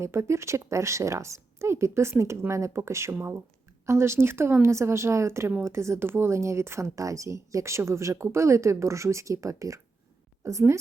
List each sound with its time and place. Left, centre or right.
0.0 s a woman's voice: right